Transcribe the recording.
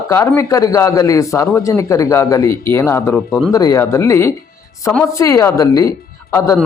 ಕಾರ್ಮಿಕರಿಗಾಗಲಿ ಸಾರ್ವಜನಿಕರಿಗಾಗಲಿ ಏನಾದರೂ ತೊಂದರೆಯಾದಲ್ಲಿ, ಸಮಸ್ಯೆಯಾದಲ್ಲಿ ಅದನ್ನು.